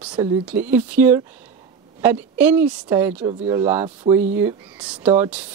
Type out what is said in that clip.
Absolutely. If you're at any stage of your life where you start